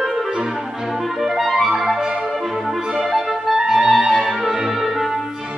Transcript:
(no speech)